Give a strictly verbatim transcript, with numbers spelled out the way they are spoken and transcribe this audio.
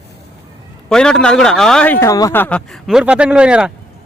పోయినట్టుంది అది కూడా. ఆయ్ అమ్మా, మూడు పతంగులు పోయినారా.